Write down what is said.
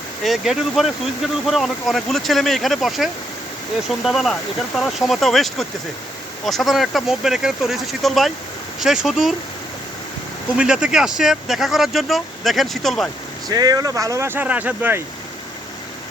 এই গেটের উপরে, সুইচ গেটের উপরে অনেকগুলো ছেলে মেয়ে এখানে বসে সন্ধ্যাবেলা, এখানে তারা সময়টা ওয়েস্ট করতেছে। অসাধারণ একটা মুভমেন্ট এখানে তৈরি হয়েছে। শীতল ভাই সে সুদূর কুমিল্লা থেকে আসছে দেখা করার জন্য। দেখেন শীতল ভাই, সেই হলো ভালোবাসার রাশেদ ভাই।